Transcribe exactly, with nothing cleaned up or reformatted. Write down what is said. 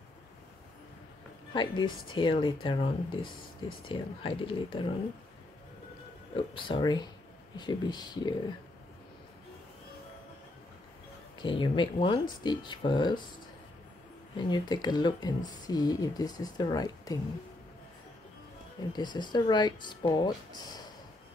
Hide this tail later on, this, this tail, hide it later on. Oops, sorry, it should be here. Okay, you make one stitch first, and you take a look and see if this is the right thing. If this is the right spot.